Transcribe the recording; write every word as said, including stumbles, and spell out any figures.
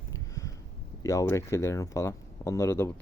Yavru ekelerinin falan. Onları da bu.